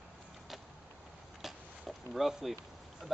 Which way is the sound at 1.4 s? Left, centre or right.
Centre.